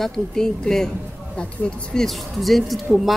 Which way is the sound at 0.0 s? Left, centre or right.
Centre.